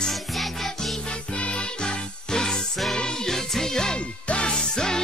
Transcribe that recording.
Santa be his name. S-A-N-T-A, S-A.